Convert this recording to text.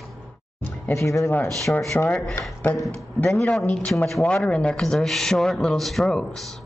If you really want it short, short, but then you don't need too much water in there because they're short little strokes.